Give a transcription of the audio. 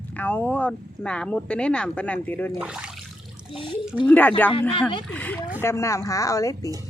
เอาหนามุดไปในน้ำปะนันติด้วยนี่ ดำน้ำดำน้ำหาเอาเลยติ